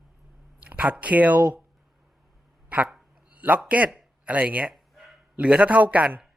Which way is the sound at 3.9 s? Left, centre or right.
Centre.